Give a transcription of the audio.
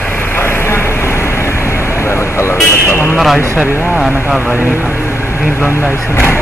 వెనకాల ముందర ఐశ్వర్య, వెనకాల రజనీకాంత్. దీంట్లో ఉంది ఐశ్వర్య.